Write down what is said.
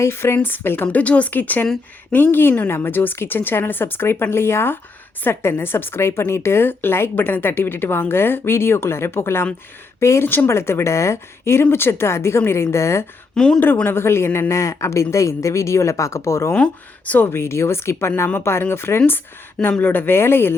Hi friends, welcome to Jo's Kitchen. நீங்கள் இன்னும் நம்ம ஜோஸ் கிச்சன் சேனலை சப்ஸ்கிரைப் பண்ணலையா? சட்டுன்னு சப்ஸ்கிரைப் பண்ணிவிட்டு லைக் பட்டனை தட்டி விட்டுட்டு வாங்க, வீடியோக்குள்ளார போகலாம். பேரிச்சம்பழத்தை விட இரும்பு சத்து அதிகம் நிறைந்த 3 உணவுகள் என்னென்ன அப்படின்னு தான் இந்த வீடியோவில் பார்க்க போகிறோம். ஸோ வீடியோவை ஸ்கிப் பண்ணாமல் பாருங்கள் ஃப்ரெண்ட்ஸ். நம்மளோட வேலை.